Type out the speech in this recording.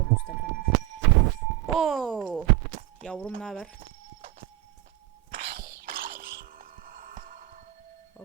Kalmış. Oo. Yavrum, ne haber?